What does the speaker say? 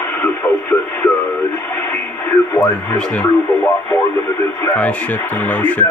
Just hope that his life can improve a lot more than it is now. High shift and low shift.